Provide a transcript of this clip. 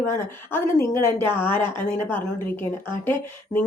ആണ്, അതിന് നിങ്ങൾ എന്റെ ആരാ എന്നിങ്ങനെ പറഞ്ഞുകൊണ്ടിരിക്കുകയാണ്. ആട്ടെ,